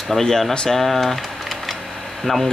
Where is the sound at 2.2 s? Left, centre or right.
Centre.